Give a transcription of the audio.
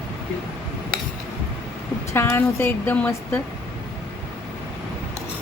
खूप छान होते एकदम मस्त.